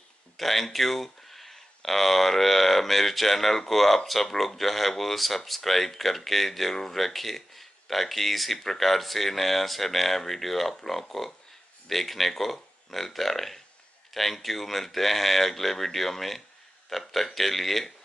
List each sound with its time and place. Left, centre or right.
0.4 s speech: centre